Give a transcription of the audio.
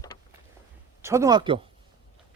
초등학교.